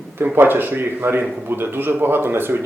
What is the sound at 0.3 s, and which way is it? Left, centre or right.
A man's voice, right.